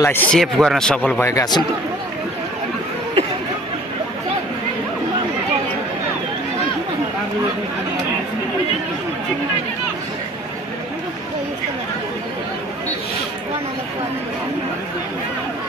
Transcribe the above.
Save गर्न सफल भएका छन्।